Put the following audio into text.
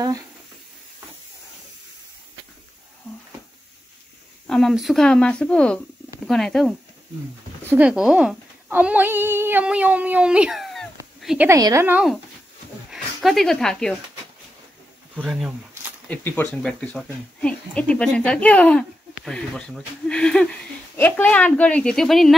आमा सुक्खा मासु पो गनायो त हौ, सुकाएको हो। अम्मै अम्मै अम्मै अम्मै, यता हेर न हौ, कतिको थाक्यो? पुरा नि 80% ब्याट्री सक्यो नि। 80% सक्यो? 20% एक्लै आँट गरेको थियो त्यो पनि।